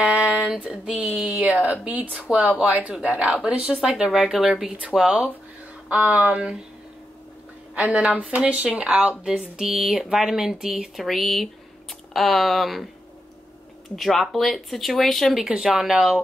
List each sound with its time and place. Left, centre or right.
0.0 s a sound: right
2.1 s speech: right; by 4.6 s centre
4.6 s speech: right
4.9 s speech: centre
5.9 s speech: right
7.7 s speech: right
9.0 s speech: centre
11.1 s speech: centre
13.9 s speech: centre
15.4 s speech: centre